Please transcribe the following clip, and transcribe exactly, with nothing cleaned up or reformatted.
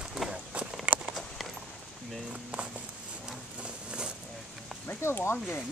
Min. Make it a long game.